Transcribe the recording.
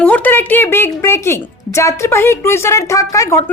মুহূর্তের একটি big breaking, যাত্রীবাহী ক্রুজারের ধাক্কায়।